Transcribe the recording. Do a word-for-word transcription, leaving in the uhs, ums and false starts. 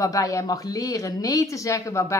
Waarbij jij mag leren nee te zeggen, waarbij